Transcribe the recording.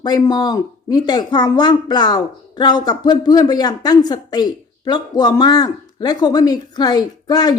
ไปมองมีแต่ความว่างเปล่า เรากับเพื่อนๆพยายามตั้งสติ เพราะกลัวมาก และคงไม่มีใครกล้า